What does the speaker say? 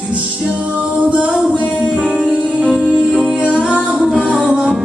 To show the way. Oh.